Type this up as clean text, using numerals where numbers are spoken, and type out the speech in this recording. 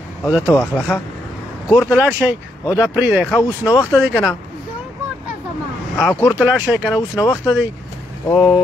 او دا ته واخله، ښه کور ته لاړ شئ او دا پرېږدئ، ښه اوس ناوخته دی که نه؟ زه هم کور ته ځم. او کور ته لاړ شئ که نه، اوس ناوخته دی. او.